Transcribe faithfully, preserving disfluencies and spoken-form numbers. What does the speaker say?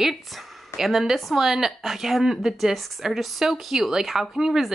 And then this one, again, the discs are just so cute. Like, how can you resist?